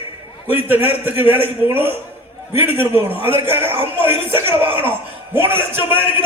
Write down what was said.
குறித்த நேரத்துக்கு வேலைக்கு போகணும், வீடு திரும்பணும். அதற்காக அம்மா இருசக்கர வாகனம் 3 லட்சம் பேருக்கு.